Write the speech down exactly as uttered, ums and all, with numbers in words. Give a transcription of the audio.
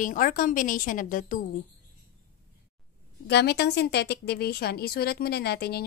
Or combination of the two. Gamit ang synthetic division, isulat muna natin yung